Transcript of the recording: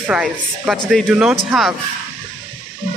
Fries, but they do not have.